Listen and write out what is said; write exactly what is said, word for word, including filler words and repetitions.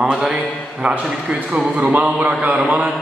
Máme tady hráče Vítkovického V U V Romana Moráka. Romane,